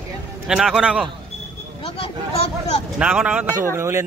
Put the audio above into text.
એ નાખો નાખો નાખો નાખો. ઓલે.